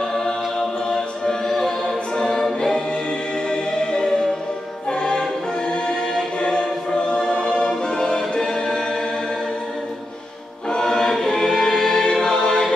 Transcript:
Thou must ransom me, and quicken from the dead. I gave.